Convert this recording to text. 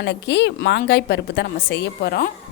அன்றைக்கி மாங்காய் பருப்பு தான் நம்ம செய்ய போகிறோம்.